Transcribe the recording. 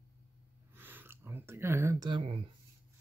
I don't think I had that one.